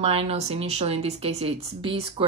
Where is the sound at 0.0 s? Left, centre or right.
Centre.